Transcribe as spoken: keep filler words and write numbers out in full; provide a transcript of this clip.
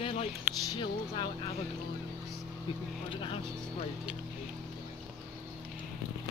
They're like chilled out avocados. I don't know how to describe it.